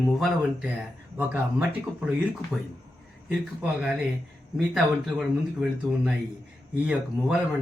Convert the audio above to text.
మువ్వల ఒంటె ఒక మట్టి కుప్పలో ఇరుక్కుపోయింది. ఇరుక్కుపోగానే మిగతా ఒంటెలు కూడా ముందుకు వెళుతూ ఉన్నాయి. ఈ యొక్క మువ్వల.